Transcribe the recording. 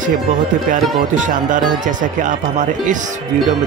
ये बहुत ही प्यारे, बहुत ही शानदार है, जैसा कि आप हमारे इस वीडियो में।